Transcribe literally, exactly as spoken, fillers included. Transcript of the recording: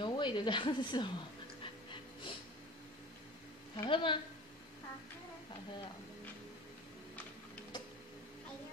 牛味的汤是什么？好喝吗？好喝。好喝啊。